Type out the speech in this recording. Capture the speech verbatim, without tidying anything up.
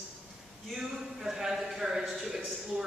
You have had the courage to explore.